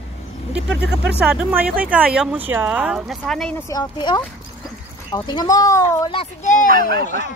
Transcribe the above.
Hindi pwede ka persado, mayo kay kaya mo siya. Oh, nasanay na si ate, oh. Oh, tingnan mo. Wala, sige.